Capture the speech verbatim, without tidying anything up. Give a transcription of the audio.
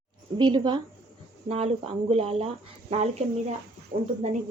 విలువ నాలుగు అంగుళాల నాలుక మీద ఉంటుందని.